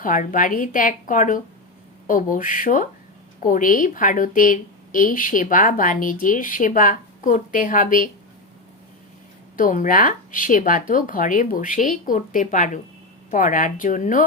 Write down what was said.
ঘরবাড়ি ত্যাগ করো। অবশ্য করেই ভারতের এই সেবা বা নিজের সেবা করতে হবে। তোমরা সেবা তো ঘরে বসেই করতে পারো, পড়ার জন্য।